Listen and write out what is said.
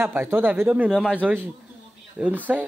Rapaz, toda vida eu me lembro, mas hoje eu não sei.